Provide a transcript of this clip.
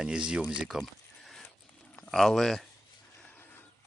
З Юмзиком. Але.